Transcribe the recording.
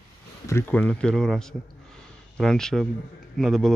Прикольно, первый раз. Раньше надо было.